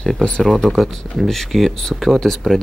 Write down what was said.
Tai pasirodo, kad biškį sukiotis pradėjo.